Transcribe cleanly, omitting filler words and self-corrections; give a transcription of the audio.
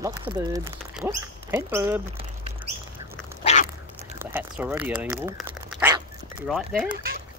Lots of burbs. What? Head burb. The hat's already at angle. You right there?